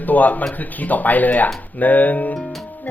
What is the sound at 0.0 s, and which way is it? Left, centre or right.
Speech, left.